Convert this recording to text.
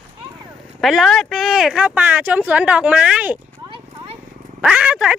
ไปเลยปีเข้าป่าชมสวนดอกไม้ ป้าถอย